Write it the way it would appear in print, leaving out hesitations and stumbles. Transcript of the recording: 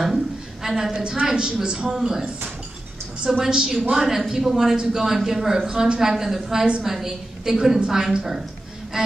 And at the time, she was homeless. So when she won and people wanted to go and give her a contract and the prize money, they couldn't find her.